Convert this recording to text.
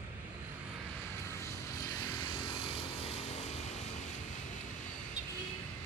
(no speech)